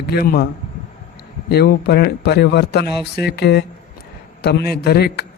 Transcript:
ભાગ્યમાં એવું પરિવર્તન આવશે કે તમને દરેક.